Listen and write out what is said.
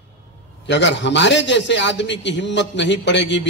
कि अगर हमारे जैसे आदमी की हिम्मत नहीं पड़ेगी।